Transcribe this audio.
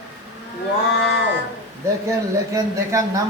Wow. দেখেন, লেখেন, দেখান নাম।